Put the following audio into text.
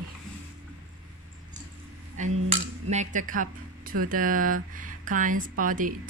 And make the cup to the client's body.